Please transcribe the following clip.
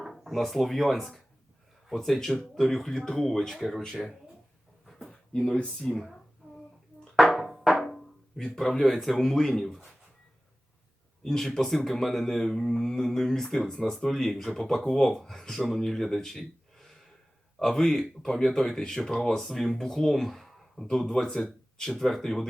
На Слов'янськ. Оцей 4-літрович, короче, і 0,7 відправляється у Млинів. Інші посилки в мене не вмістились на столі, вже попакував, шановні глядачі. А ви пам'ятайте, що про вас своїм бухлом до 24 години.